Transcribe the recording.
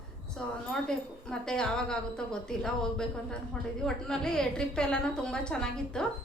So ನೋಡಬೇಕು, ಮತ್ತೆ ಯಾವಾಗ ಆಗುತ್ತೋ ಗೊತ್ತಿಲ್ಲ, ಹೋಗ್ಬೇಕು ಅಂತ ಅಂದ್ಕೊಂಡಿದ್ವಿ. ಒಟ್ಟಿನಲ್ಲಿ ಟ್ರಿಪ್ ಎಲ್ಲನೂ ತುಂಬ ಚೆನ್ನಾಗಿತ್ತು.